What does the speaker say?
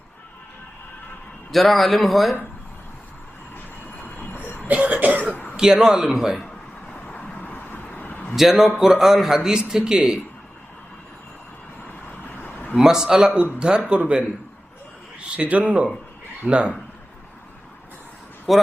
যারা আলেম হয়, কেন আলেম হয়? যেন কোরআন হাদিস থেকে মাসআলা উদ্ধার করবেন সেজন্য না।